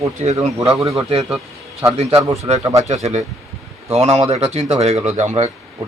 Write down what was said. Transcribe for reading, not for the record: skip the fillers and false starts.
করছে, তখন ঘোরাঘুরি করছে, তো 3.5-4 বছরের একটা বাচ্চা ছেলে। তখন আমাদের একটা চিন্তা হয়ে গেল যে আমরা।